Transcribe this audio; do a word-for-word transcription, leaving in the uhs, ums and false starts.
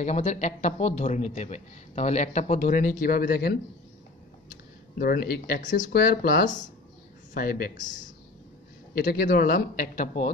আমাদের একটা পদ ধরে নিতে হবে। তাহলে একটা পদ ধরে নিই কীভাবে দেখেন, ধরেন এই x square plus five x, এটাকে ধরলাম একটা পদ।